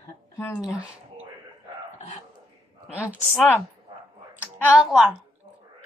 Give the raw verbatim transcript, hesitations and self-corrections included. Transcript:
Hmm. Mm. Ah. Aqua.